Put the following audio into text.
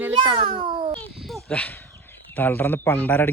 തളർന്ന് പണ്ടാരടങ്ങി.